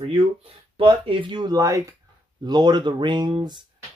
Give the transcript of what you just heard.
For you. But if you like Lord of the Rings,